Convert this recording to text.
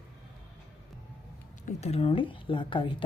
ಈ ಥರ ನೋಡಿ ಲಾಕ್ ಆಗಿ.